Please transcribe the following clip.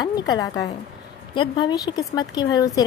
निकल आता है। यदि भविष्य किस्मत के भरोसे।